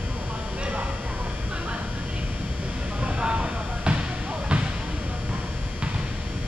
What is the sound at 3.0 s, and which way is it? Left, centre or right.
Vehicle, right.